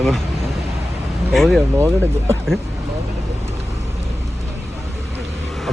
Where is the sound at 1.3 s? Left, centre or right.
Centre.